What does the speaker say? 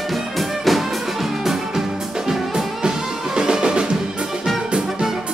(no speech)